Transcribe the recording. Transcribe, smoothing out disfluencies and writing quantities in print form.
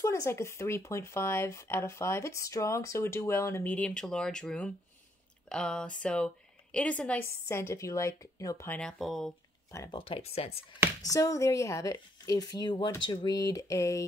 This one is like a 3.5 out of 5. It's strong, so it would do well in a medium to large room. So it is a nice scent if you like, you know, pineapple type scents. So there you have it. If you want to read a